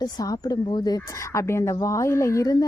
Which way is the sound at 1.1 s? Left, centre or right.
Left.